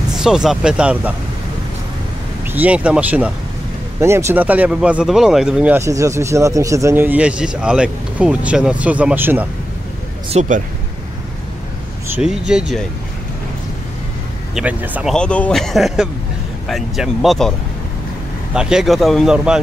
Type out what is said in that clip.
Co za petarda. Piękna maszyna. No nie wiem, czy Natalia by była zadowolona, gdyby miała siedzieć oczywiście na tym siedzeniu i jeździć, ale kurczę, no co za maszyna. Super. Przyjdzie dzień. Nie będzie samochodu, będzie motor. Takiego to bym normalnie.